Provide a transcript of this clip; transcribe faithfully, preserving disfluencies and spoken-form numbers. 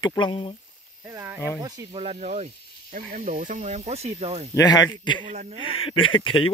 Chục lần. Thế là em có xịt một lần rồi. Em em đổ xong rồi em có xịt rồi. Dạ. Xịt được một lần nữa. Kỹ.